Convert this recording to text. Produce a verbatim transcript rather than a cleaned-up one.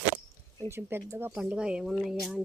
కొంచెం పెద్దగా పండుగ ఏమున్నాయా అని.